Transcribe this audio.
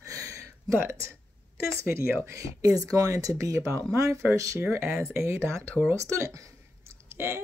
But this video is going to be about my first year as a doctoral student. Yay!